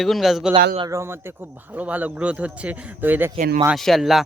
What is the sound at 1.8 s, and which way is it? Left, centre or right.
A man's voice, right.